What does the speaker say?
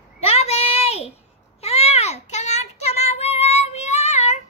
Dobby! Come out! Come out! Come out wherever you are!